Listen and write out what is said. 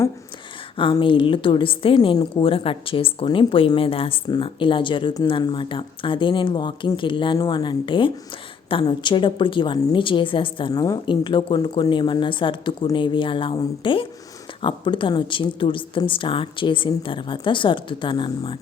ఆమె ఇల్లు తుడిస్తే నేను కూర కట్ చేసుకొని పొయ్యి మీద వేస్తున్నా. ఇలా జరుగుతుందన్నమాట. అదే నేను వాకింగ్కి వెళ్ళాను అని అంటే తను వచ్చేటప్పటికి ఇవన్నీ చేసేస్తాను. ఇంట్లో కొన్ని కొన్ని ఏమన్నా సర్దుకునేవి అలా ఉంటే అప్పుడు తను వచ్చి తుడుస్తాం స్టార్ట్ చేసిన తర్వాత సర్దుతాను అనమాట.